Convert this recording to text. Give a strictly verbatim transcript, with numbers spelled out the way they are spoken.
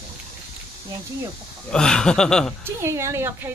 眼睛又不好。今年原来要开。